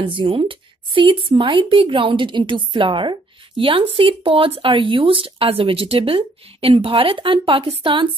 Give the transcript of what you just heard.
Consumed. Seeds might be grounded into flour. Young seed pods are used as a vegetable. In Bharat and Pakistan,